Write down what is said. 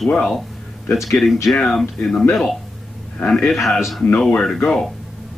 Well that's getting jammed in the middle, and it has nowhere to go.